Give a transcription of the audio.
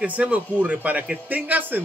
Que se me ocurre para que tenga sentido.